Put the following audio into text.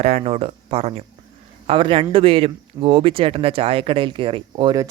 നാരായണനോട് പറഞ്ഞു. അവർ രണ്ടുപേരും ഗോപിച്ചേട്ടന്റെ ചായക്കടയിൽ കയറി ഓരോ.